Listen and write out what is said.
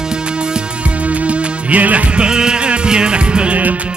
يا الأحباب يا الأحباب.